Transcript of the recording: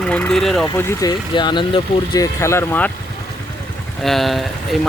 মন্দিরের অপোজিটে যে আনন্দপুর যে খেলার মাঠ, এই।